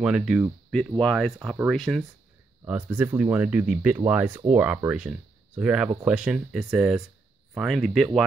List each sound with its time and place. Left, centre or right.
0.0 s speech: centre